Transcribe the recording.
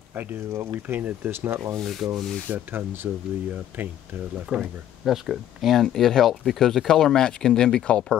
I do. We painted this not long ago, and we've got tons of the paint left over. That's good. And it helps because the color match can then be called perfect.